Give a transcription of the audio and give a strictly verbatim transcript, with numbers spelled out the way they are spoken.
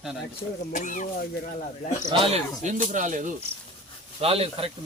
యాక్చువల్గా ముందు అవి రాలా బ్లాక్. రాలేదు. ఎందుకు రాలేదు? రాలేదు, కరెక్ట్.